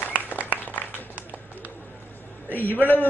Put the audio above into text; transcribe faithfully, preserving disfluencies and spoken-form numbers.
இவ்வளவு.